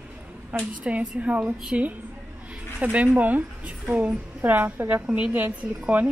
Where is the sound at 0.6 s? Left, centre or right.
Right.